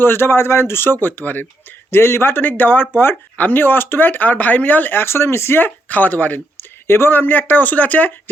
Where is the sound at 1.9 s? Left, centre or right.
Left.